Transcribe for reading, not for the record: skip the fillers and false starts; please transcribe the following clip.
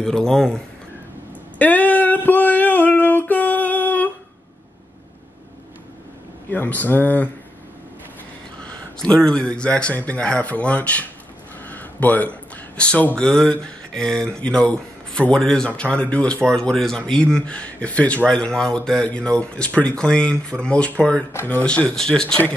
It alone. El Pollo Loco. You know what I'm saying? It's literally the exact same thing I have for lunch, but it's so good. And you know, for what it is I'm trying to do as far as what it is I'm eating, it fits right in line with that. You know, it's pretty clean for the most part. You know, it's just chicken.